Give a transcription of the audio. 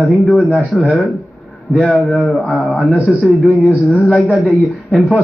Nothing to do with National Herald. They are unnecessarily doing this. This is like that enforcement.